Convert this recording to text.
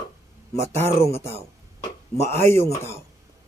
Matarong nga tao, maayo nga tao.